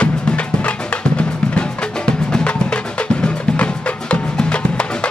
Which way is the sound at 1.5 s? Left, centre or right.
Left.